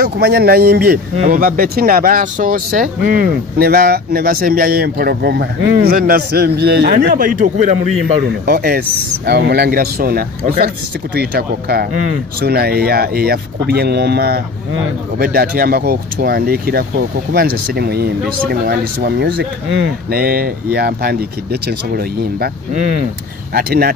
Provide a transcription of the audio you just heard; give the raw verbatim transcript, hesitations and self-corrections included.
Okumanya nayimbye, abo babetina basoose ne ba- ne basembyayo empologoma, nze nasembyeyo. Ani abayita okubeera mu luyimba luno? Os omulangira Suna. In fact, si kutuyita kwokka. Mm. Suna eya- eyakubye eŋŋoma, obedde atuyambako okutuwandiikirako, kuba nze siri muyimbi, siri muwandiisi wa music, Mm. naye yampandiikidde kyensobola oyimba Mm. ate.